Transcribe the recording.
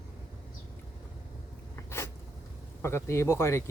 ปกติบ่ค่อยได้กิ